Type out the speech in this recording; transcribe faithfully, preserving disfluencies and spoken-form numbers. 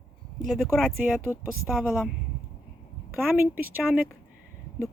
Для декорації я тут поставила камінь піщаник.